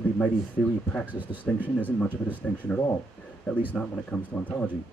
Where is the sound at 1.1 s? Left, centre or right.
Right.